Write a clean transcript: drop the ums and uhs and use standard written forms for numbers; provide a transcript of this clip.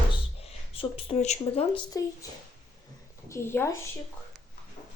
Собственно, чемодан стоїть. Такий ящик.